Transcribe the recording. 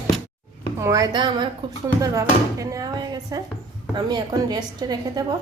ময়দা আমার খুব সুন্দরভাবে মেখে নেওয়া হয়ে গেছে। আমি এখন রেস্টে রেখে দেব।